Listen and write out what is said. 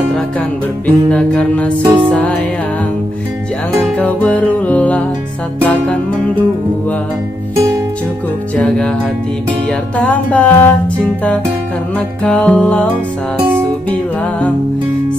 Akan berpindah karena susayang. Jangan kau berulah, sa takkan mendua. Cukup jaga hati biar tambah cinta. Karena kalau sa su bilang.